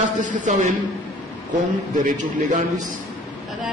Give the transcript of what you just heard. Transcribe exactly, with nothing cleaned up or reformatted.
Jezabel con derechos legales.